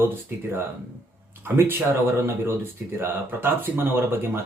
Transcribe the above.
ವಿರೋಧಿಸ್ತಿದ್ದೀರಾ, ಅಮಿತ್ ಶಾ ಅವರನ್ನು ವಿರೋಧಿಸ್ತಿದ್ದೀರಾ, ಪ್ರತಾಪ್ ಸಿಂಹನವರ ಬಗ್ಗೆ.